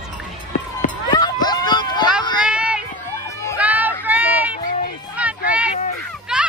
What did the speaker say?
Let's go, Go, Grace! Go, Grace! Come on, Grace! Go,